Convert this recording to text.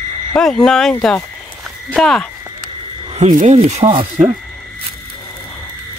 Hei, nej, der. Der. Very fast, huh?